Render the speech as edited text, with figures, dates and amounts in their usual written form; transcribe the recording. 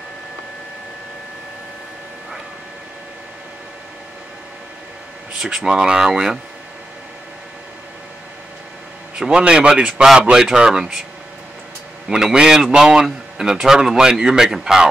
6 mile an hour wind. So one thing about these 5-blade turbines, when the wind's blowing and the turbines are blowing, you're making power.